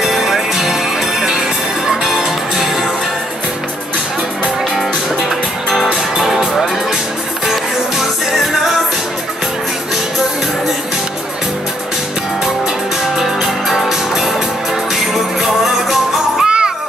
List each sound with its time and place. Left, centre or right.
0.0 s music: centre
2.0 s music: centre
6.2 s music: centre
13.2 s music: centre
15.4 s music: centre
16.4 s music: right